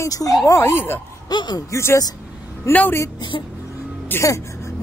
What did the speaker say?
Who you are either. You just noted.